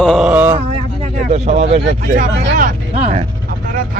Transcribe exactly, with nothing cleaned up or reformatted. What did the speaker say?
এ তো সমাবেশ হচ্ছে। হ্যাঁ। আপনারা।